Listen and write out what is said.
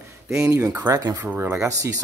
They ain't even cracking for real. Like, I see some.